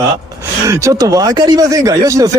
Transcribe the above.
ちょっとわかりませんが、吉野。